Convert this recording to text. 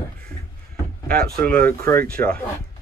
Absolute creature.